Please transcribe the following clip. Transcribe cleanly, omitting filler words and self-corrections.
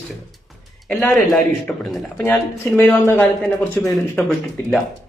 എല്ലാവരും എല്ലാവരും ഇഷ്ടപ്പെടുന്നില്ല. അപ്പൊ ഞാൻ സിനിമയിൽ വന്ന കാലത്ത് തന്നെ കുറച്ച് പേര് ഇഷ്ടപ്പെട്ടിട്ടില്ല.